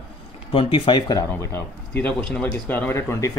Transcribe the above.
25 करा रहा हूँ बेटा। सीधा क्वेश्चन नंबर किस पे आ रहा हूँ बेटा? 25।